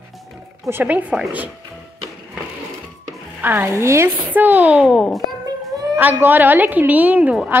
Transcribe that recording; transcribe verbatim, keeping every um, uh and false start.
Puxa bem forte. Ah, isso! Agora, olha que lindo!